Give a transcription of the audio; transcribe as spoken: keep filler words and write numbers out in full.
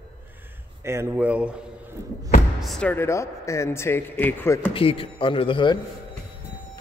And we'll start it up and take a quick peek under the hood.